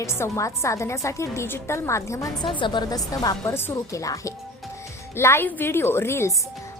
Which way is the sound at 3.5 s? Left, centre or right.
Left.